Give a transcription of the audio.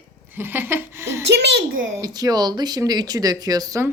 İki miydi? 2 oldu. Şimdi 3'ü döküyorsun.